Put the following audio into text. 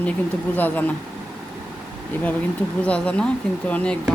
কিন্তু বোঝা যায় না, এভাবে কিন্তু বোঝা যায় না, কিন্তু অনেক।